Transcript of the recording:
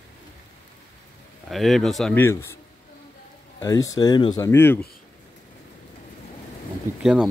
Aí, meus amigos. É isso aí, meus amigos. Uma pequena